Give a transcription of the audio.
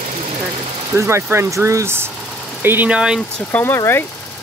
This is my friend Drew's 89 Tacoma, right?